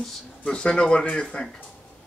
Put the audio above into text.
Lucinda, what do you think?